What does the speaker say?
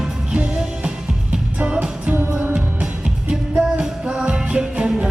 คิด ทบทวน กันได้หรือเปล่า คิดกัน